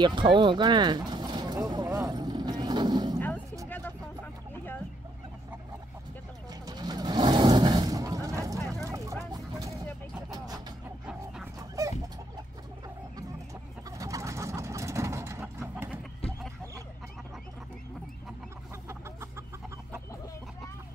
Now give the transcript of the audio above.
Qhauv koj na.